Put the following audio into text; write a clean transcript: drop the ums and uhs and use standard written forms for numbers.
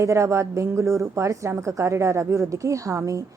హైదరాబాద్, బెంగుళూరు పారిశ్రామిక కారిడార్ అభివృద్ధికి హామీ.